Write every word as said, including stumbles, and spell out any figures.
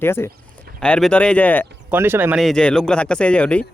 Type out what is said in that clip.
ঠিক আছে? আর এর ভিতরে এই যে কন্ডিশন, মানে যে লোকগুলো থাকতেছে, এই যে ওটি।